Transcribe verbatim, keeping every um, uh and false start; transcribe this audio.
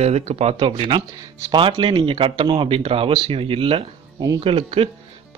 இதுக்கு பார்த்தோம் அப்படின்னா ஸ்பாட்லேயே நீங்கள் கட்டணும் அப்படின்ற அவசியம் இல்லை. உங்களுக்கு.